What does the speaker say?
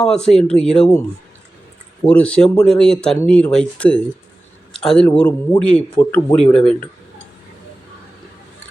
அமாவாசை என்று இரவும் ஒரு செம்பு நிறைய தண்ணீர் வைத்து அதில் ஒரு மூடியை போட்டு மூடிவிட வேண்டும்.